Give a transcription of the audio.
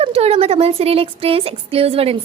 To நம்ம Tamil serial express exclusive and.